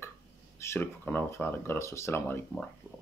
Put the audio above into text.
تشترك في القناة وتفعل الجرس، والسلام عليكم ورحمة الله.